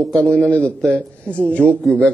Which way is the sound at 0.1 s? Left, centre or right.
Left.